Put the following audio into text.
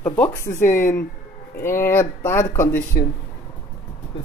The box is in bad condition.